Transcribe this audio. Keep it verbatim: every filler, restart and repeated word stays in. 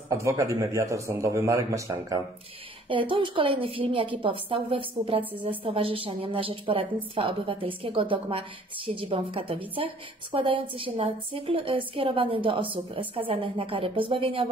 Adwokat i mediator sądowy Marek Maślanka. To już kolejny film, jaki powstał we współpracy ze Stowarzyszeniem na Rzecz Poradnictwa Obywatelskiego Dogma z siedzibą w Katowicach, składający się na cykl skierowany do osób skazanych na kary pozbawienia